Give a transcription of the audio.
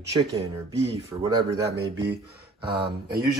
Chicken or beef or whatever that may be. I usually